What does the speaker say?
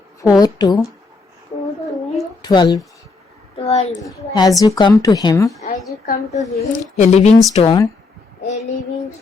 4 to 4 to 12. 12. As you come to him, As you come to him, a living stone, a living